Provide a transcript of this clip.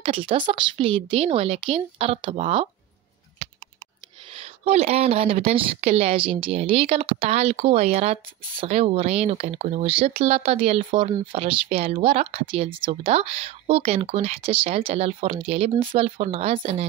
كتلتصقش في اليدين ولكن رطبه. والآن غنبدا نشكل العجين ديالي، كنقطعها لكويرات صغيورين، وكنكون وجدت اللاطه ديال الفرن فرش فيها الورق ديال الزبدة، وكنكون حتى شعلت على الفرن ديالي. بالنسبة للفرن غاز أنا.